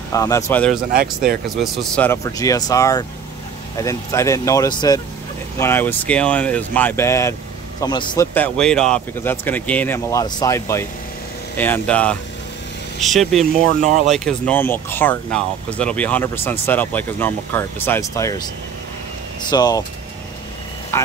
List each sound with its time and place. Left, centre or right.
0.1 s speech: centre
8.4 s speech: centre
13.8 s speech: right
14.1 s speech: centre
19.5 s speech: centre
20.9 s speech: centre